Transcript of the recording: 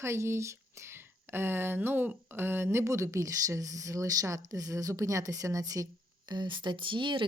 Їй. Ну, не буду більше зупинятися на цій статті.